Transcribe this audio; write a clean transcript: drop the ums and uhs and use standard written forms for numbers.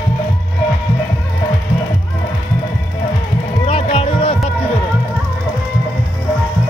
पूरा गाड़ी रो सब चीज।